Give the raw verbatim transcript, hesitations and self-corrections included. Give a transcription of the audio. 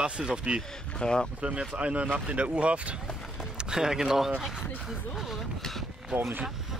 Das ist auf die. Ja. Und wir haben jetzt eine Nacht in der U-Haft. Ja, genau. Äh, Nicht wieso? Warum nicht?